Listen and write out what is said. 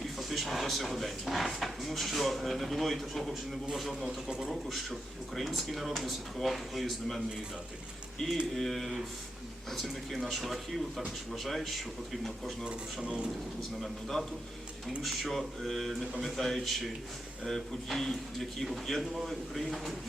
І фактично до сьогодення. Тому що не було жодного такого року, щоб український народ не святкував такої знаменної дати. І працівники нашого архіву також вважають, що потрібно кожного року вшановувати таку знаменну дату, тому що, не пам'ятаючи подій, які об'єднували Україну,